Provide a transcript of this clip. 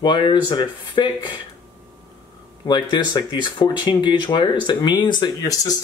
Wires that are thick, like this, like these 14 gauge wires, that means that your system